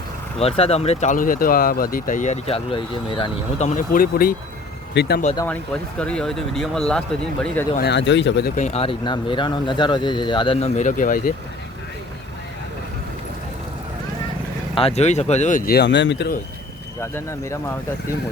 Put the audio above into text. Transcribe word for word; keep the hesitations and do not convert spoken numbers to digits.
વરસાદ હમણાં ચાલુ છે તો આ બધી તૈયારી ચાલુ રહી છે મેળાની. હું તમને પૂરેપૂરી રીતના બતાવવાની કોશિશ કરી હોય તો વિડીયોમાં લાસ્ટ સુધી બની રહેજો. અને આ જોઈ શકો છો કંઈ આ રીતના મેળાનો નજારો છે, જે જાદરનો મેળો કહેવાય છે. આ જોઈ શકો છો જે અમે મિત્રો જાદરના મેળામાં આવતા તે.